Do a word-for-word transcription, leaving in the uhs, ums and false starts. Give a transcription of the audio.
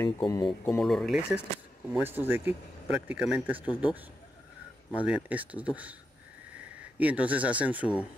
Como, como los relés estos, como estos de aquí, prácticamente estos dos, más bien estos dos. Y entonces hacen su,